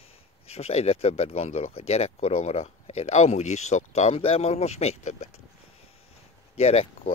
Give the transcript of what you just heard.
És most egyre többet gondolok a gyerekkoromra. Én amúgy is szoktam, de most még többet. Gyerekkor.